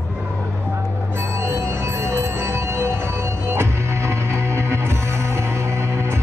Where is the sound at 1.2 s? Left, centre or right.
Right.